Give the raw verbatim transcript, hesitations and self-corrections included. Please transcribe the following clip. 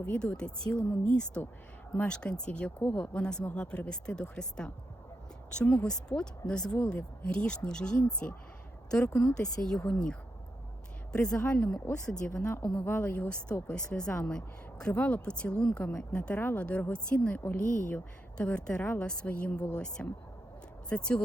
Проповідувати цілому місту, мешканців якого вона змогла привести до Христа. Чому Господь дозволив грішній жінці торкнутися його ніг? При загальному осуді вона омивала його стопи сльозами, вкривала поцілунками, натирала дорогоцінною олією та витирала своїм волоссям. За цю